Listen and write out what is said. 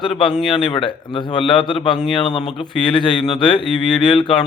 ഒരു ഭംഗിയാണ് ഇവിടെ. എന്താ വല്ലാത്തൊരു ഭംഗിയാണ് നമുക്ക് ഫീൽ ചെയ്യുന്നത് ഈ വീഡിയോയിൽ കാണുന്ന.